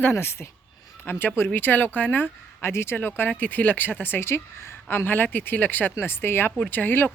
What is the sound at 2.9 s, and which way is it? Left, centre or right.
Speech, left.